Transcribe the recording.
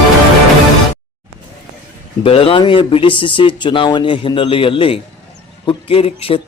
ಬೆಳಗಾವಿಯ ಬಿಡಿಸಿಸಿ ಚುನಾವಣೆಯ ಹಿನ್ನೆಲೆಯಲ್ಲಿ ಹುಕ್ಕೇರಿ ಕ್ಷೇತ್ರ.